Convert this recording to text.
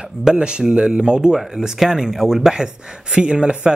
بلش الموضوع ال scanning أو البحث في الملفات.